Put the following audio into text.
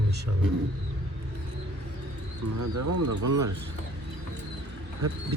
İnşallah. Bunlara devam da bunlar hep bir